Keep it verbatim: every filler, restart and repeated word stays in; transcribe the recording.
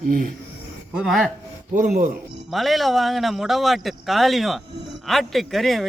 ம். போதுமா? போதும் போதும். மலையில் வாங்கின முடவாட்டு காலியும் ஆட்டு கறியும்.